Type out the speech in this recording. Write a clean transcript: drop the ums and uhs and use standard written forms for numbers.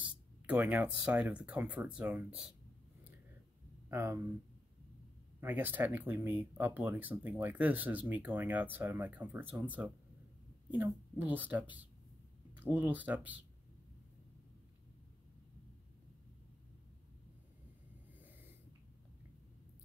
Going outside of the comfort zones. I guess technically me uploading something like this is me going outside of my comfort zone, so, you know, little steps. Little steps.